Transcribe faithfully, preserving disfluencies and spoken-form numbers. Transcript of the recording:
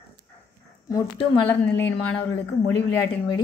மொட்டு மலர் நிலையின் மாணவர்களுக்கு மொழி விளையாட்டின் வழி.